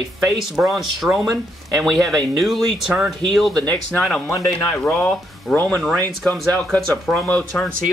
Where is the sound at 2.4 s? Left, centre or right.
Centre.